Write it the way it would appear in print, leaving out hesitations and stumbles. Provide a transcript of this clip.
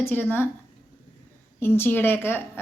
വെച്ചിരുന്ന ഇഞ്ചിയുടെയൊക്കെ.